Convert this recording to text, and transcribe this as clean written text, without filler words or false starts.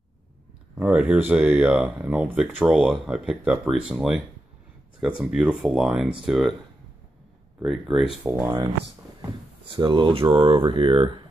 All right, here's an old Victrola I picked up recently. It's got some beautiful lines to it. Great graceful lines. It's got a little drawer over here.